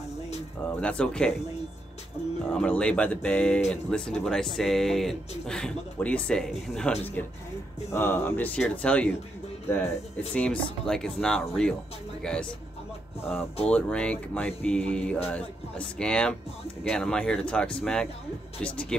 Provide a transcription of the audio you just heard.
But that's okay. I'm gonna lay by the bay and listen to what I say. And what do you say? No, I'm just kidding. I'm just here to tell you that it seems like it's not real, you guys. Bulletrank might be a scam. Again, I'm not here to talk smack, just to give